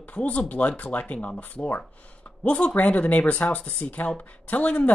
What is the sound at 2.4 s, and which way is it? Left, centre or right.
Speech, left.